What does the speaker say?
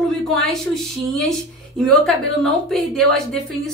Com as xuxinhas e meu cabelo não perdeu as definições.